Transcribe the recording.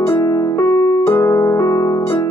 (no speech)